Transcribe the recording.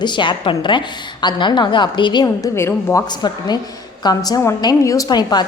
Share பண்ணுறேன். அதனால நான் வந்து அப்படியே வந்து வெறும் பாக்ஸ் மட்டுமே காமிச்சேன். One time use பண்ணி பார்த்து.